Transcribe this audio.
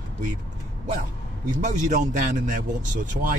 We've moseyed on down in there once or twice.